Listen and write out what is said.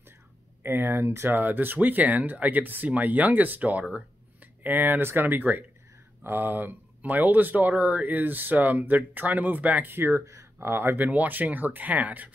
And this weekend, I get to see my youngest daughter, and it's going to be great. My oldest daughter is, they're trying to move back here. I've been watching her cat.